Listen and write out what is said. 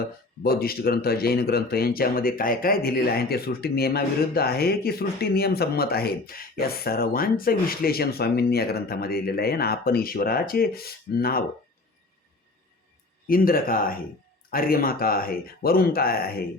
Buddhist ग्रंथ, जैन ग्रंथ यांच्यामध्ये काय काय दिलेलं आहे, ते सृष्टी नियमाविरुद्ध आहे की सृष्टी नियम संमत आहे, या सर्वांचं विश्लेषण स्वामींनी या ग्रंथामध्ये दिलेलं आहे. आणि आपण ईश्वराचे नाव इंद्र का आहे, अर्यमा का आहे, वरुण काय आहे?